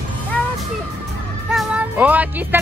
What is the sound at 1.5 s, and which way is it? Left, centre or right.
Speech, centre.